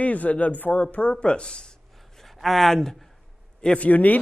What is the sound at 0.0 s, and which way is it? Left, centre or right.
Speech, left.